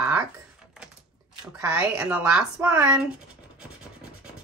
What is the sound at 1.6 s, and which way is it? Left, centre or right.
Speech, centre.